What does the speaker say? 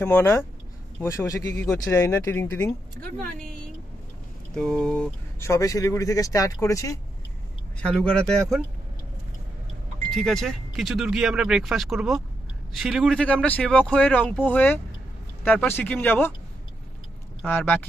মনা বসে বসে কি কি করছে জানি না, টিরিং টিরিং। Good morning. তো সবে শিলিগুড়ি থেকে স্টার্ট করেছি, শালুগাড়াতে এখন। ঠিক আছে, কিছু দূর গিয়ে আমরা ব্রেকফাস্ট করব। শিলিগুড়ি থেকে আমরা সেবক হয়ে রংপো হয়ে তারপর সিকিম যাব। আর বাকি।